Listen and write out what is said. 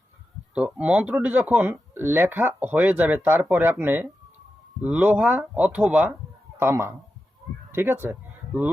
তো মন্ত্রটি যখন লেখা হয়ে যাবে তারপরে আপনি লোহা অথবা তামা, ঠিক আছে,